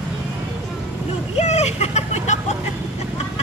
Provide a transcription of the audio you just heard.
Look, yeah!